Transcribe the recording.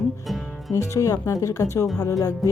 নিশ্চয়ই আপনাদের কাছেও ভালো লাগবে।